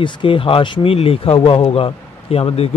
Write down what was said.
इसके हाशमी लिखा हुआ होगा। यहाँ देखिए।